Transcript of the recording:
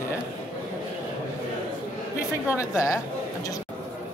Put your finger on it there and just.